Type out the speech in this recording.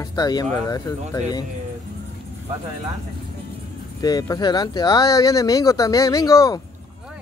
Está bien, ¿verdad? Eso está bien. Pasa adelante. Te pasa adelante. Ah, ya viene Mingo también, Mingo.